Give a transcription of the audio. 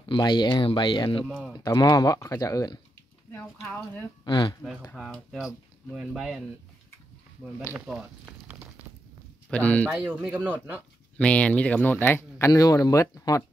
ใบอัน ตม. ตมบ่เขาจะเอิ้น แนวขาวเด้อ ใบขาวๆ แต่ว่าบ่แม่นใบอัน บ่แม่นใบสปอร์ต เพิ่น ไปอยู่มีกำหนดเนาะ แม่น มีแต่กำหนดได้ คันอยู่เบิดฮอด